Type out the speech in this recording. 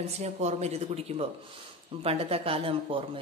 ഫ്രണ്ട്സിനെയൊക്കെ ഓർമ്മ വരും ഇത് കുടിക്കുമ്പോൾ. പണ്ടത്തെ കാലം നമുക്ക് ഓർമ്മ.